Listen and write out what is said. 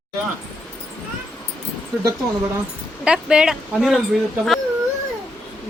Duck ತಗೊಂಡು ಬೇಡ. Duck ಬೇಡ. ಆ ನೀರಲ್ಲಿ ಬೀಳುತ್ತೆ.